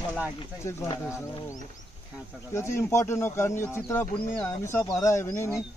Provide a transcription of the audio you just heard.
लागि चाहिँ गर्दैछ। यो चाहिँ इम्पोर्टेन्ट हो, कारण यो चित्र बुन्ने हामी सब हरायो भने नि।